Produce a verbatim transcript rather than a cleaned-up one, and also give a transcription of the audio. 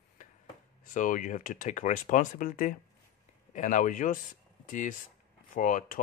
So you have to take responsibility. And I will use this for.